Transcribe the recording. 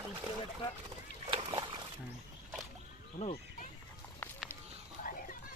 হলো।